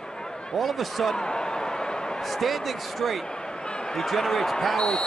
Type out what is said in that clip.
All of a sudden, standing straight, he generates power.